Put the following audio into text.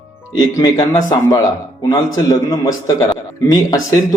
एकमेकांना सांभाळा. कुणालचं लग्न मस्त करा. मी असेन.